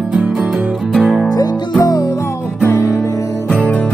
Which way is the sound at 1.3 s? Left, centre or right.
Left.